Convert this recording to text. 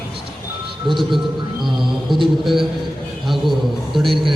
ಬೂದುಗುಪ್ಪೆ ಹಾಗೂ ದೊಡ್ಡಕೆರೆ.